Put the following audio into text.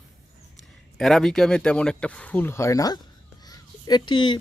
অ্যারাবিকামে তেমন একটা ফুল হয় না। এটি।